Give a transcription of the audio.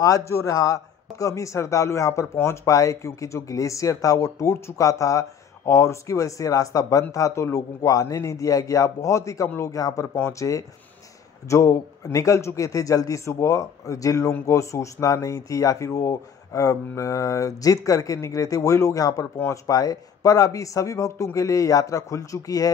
आज जो रहा, कम ही श्रद्धालु यहाँ पर पहुँच पाए, क्योंकि जो ग्लेशियर था वो टूट चुका था और उसकी वजह से रास्ता बंद था, तो लोगों को आने नहीं दिया गया। बहुत ही कम लोग यहाँ पर पहुँचे जो निकल चुके थे जल्दी सुबह, जिन लोगों को सूचना नहीं थी या फिर वो जिद करके निकले थे, वही लोग यहाँ पर पहुँच पाए। पर अभी सभी भक्तों के लिए यात्रा खुल चुकी है।